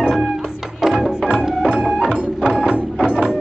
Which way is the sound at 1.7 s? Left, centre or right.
Centre.